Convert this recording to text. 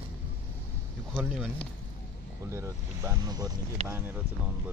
यो खोल्ने भने खोलेर चाहिँ बाँध्नु पर्ने कि बाँधेर चाहिँ लाउनु पर्ने।